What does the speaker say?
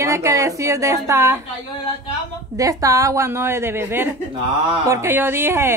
Tiene que decir de esta agua no es de beber. No. Porque yo dije,